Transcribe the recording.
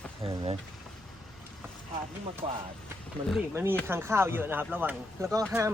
เห็นไหม พาที่มากวาดมันมีค้างคาวเยอะนะครับ ระวังแล้วก็ห้าม